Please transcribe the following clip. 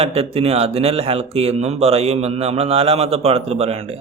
അറ്റത്തിന് അദ്നൽ ഹൽക്ക് എന്നും പറയുമെന്ന് നമ്മൾ നാലാമത്തെ പാഠത്തിൽ പറയുന്നുണ്ട്.